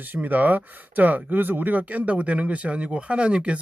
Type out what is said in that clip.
것입니다. 자, 그래서 우리가 깬다고 되는 것이 아니고 하나님께서.